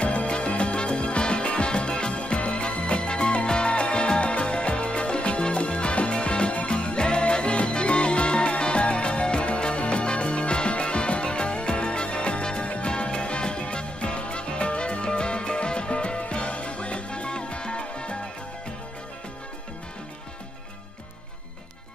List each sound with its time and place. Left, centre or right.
0.0 s music: left